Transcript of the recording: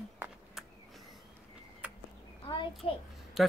Okay.